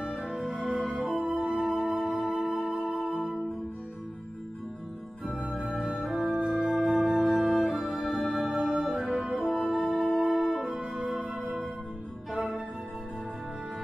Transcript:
(no speech)